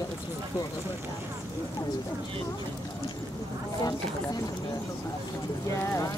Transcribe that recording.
That looks really cool, doesn't it? Yeah.